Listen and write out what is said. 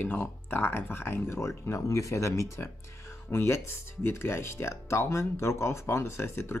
Genau da einfach eingerollt, in ungefähr der Mitte. Und jetzt wird gleich der Daumen Druck aufbauen, das heißt, ihr drückt